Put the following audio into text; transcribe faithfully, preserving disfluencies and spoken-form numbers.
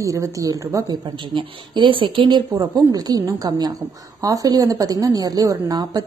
இருபத்தி ஏழு ரூபாய் பே பண்ணுறீங்க. இதே செகண்ட் இயர் போகிறப்போ உங்களுக்கு இன்னும் கம்மியாகும். ஆஃப் இயர்லி வந்து பார்த்தீங்கன்னா நியர்லி ஒரு நாற்பத்தி.